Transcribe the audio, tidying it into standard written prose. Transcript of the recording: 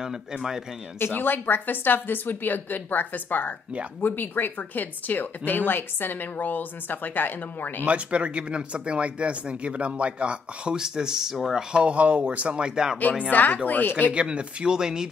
in my opinion. If you like breakfast stuff, this would be a good breakfast bar. Yeah. Would be great for kids too, if they like cinnamon rolls and stuff like that in the morning. Much better giving them something like this than giving them like a Hostess or a Ho-Ho or something like that running out the door. It's going to give them the fuel they need.